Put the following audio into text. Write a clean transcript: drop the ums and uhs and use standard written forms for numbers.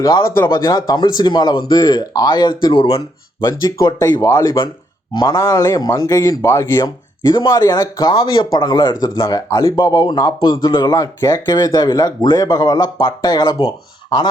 காலத்தில் பார்த்தீங்கன்னா தமிழ் சினிமாவில் வந்து ஆயிரத்தில் ஒருவன், வஞ்சிக்கோட்டை வாலிபன், மணாளனே மங்கையின் பாக்கியம், இது மாதிரியான காவிய படங்கள்லாம் எடுத்துருந்தாங்க. அலிபாபாவும் 40 திருடர்கள்லாம் கேட்கவே தேவையில்லை. குலே பகவான்லாம் பட்டை கலப்பும். ஆனால்